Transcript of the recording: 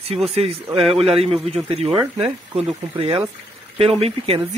Se vocês olharem meu vídeo anterior, né, quando eu comprei elas, eram bem pequenas.